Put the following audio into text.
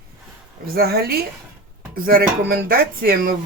Взагалі, за рекомендаціями.